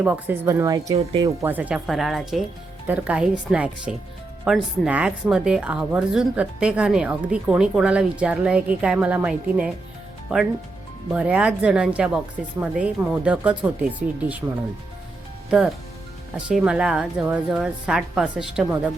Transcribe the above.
Boxes बनवायचे होते उपवासाच्या फराळाचे, तर काही स्नॅक्सचे. पण स्नॅक्समध्ये आवर्जून प्रत्येकाने, अगदी कोणी कोणाला विचारलं आहे की काय मला माहिती नाही, पण बऱ्याच जणांच्या बॉक्सेसमध्ये मोदकच होते स्वीट डिश म्हणून. तर असे मला जवळजवळ 60-65 मोदक.